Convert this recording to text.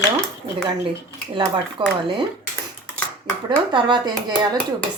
ఇదిగండి, ఇలా పట్టుకోవాలి. ఇప్పుడు తర్వాత ఏం చేయాలో చూపిస్తాను.